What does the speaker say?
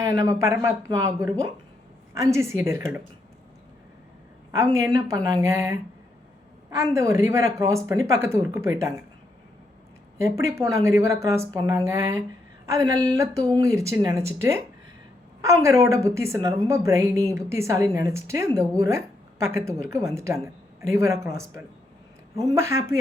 நம்ம பரமாத்மா குருவும் அஞ்சு சீடர்களும். அவங்க என்ன பண்ணாங்க? அந்த ஒரு ரிவரை க்ராஸ் பண்ணி பக்கத்து ஊருக்கு போயிட்டாங்க. எப்படி போனாங்க? ரிவரை க்ராஸ் பண்ணாங்க. அது நல்லா தூங்கிருச்சுன்னு நினச்சிட்டு அவங்க ரோடை புத்திசாலி, ரொம்ப பிரெய்னி, புத்திசாலின்னு நினச்சிட்டு அந்த ஊரை பக்கத்து ஊருக்கு வந்துட்டாங்க. ரிவரை க்ராஸ் பண்ணி ரொம்ப ஹாப்பி.